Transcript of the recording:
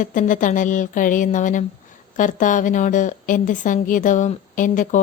തണലിൽ കഴിയുന്നവനും കർത്താവിനോട് എന്റെ സംഗീതവും എന്റെ.